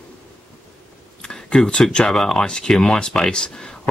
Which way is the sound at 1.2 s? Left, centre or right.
Centre.